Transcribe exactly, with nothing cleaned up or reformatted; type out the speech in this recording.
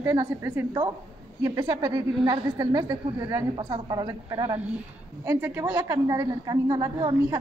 Se presentó y empecé a peregrinar desde el mes de julio del año pasado para recuperar a mi hija. Entre que voy a caminar en el camino, la veo a mi hija.